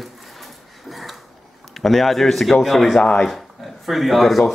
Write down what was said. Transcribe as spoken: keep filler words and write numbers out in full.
And the idea is to go through his eye. Through the eye. Got to go.